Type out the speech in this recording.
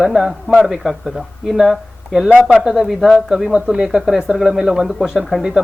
ಮಾಡಬೇಕಾಗ್ತದೆ. ಇನ್ನು ಎಲ್ಲ ಪಾಠದ ವಿಧ, ಕವಿ ಮತ್ತು ಲೇಖಕರ ಹೆಸರುಗಳ ಮೇಲೆ ಒಂದು ಕ್ವಶನ್ ಖಂಡಿತ.